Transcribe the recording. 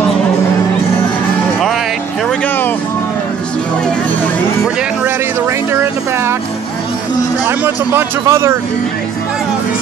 All right, here we go. We're getting ready. The reindeer in the back. I'm with a bunch of other.